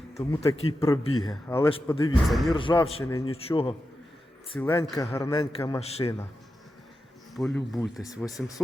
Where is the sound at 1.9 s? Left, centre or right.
Left.